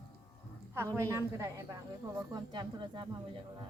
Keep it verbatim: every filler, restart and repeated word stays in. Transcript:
ผักไว้น้ำก็ได้ไอ้บางเลยเพราะว่าความจำโทรศัพท์มาบ่อยากหลาย.